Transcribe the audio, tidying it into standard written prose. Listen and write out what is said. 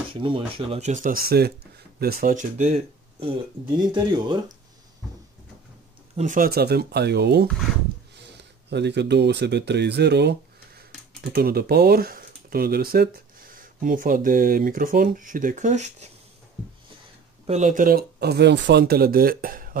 Și nu mă înșel, acesta se desface din interior. În față avem I/O, adică două USB 3.0, butonul de power, butonul de reset, mufa de microfon și de căști. Pe lateral avem fantele de